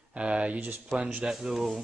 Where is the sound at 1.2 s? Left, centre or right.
Centre.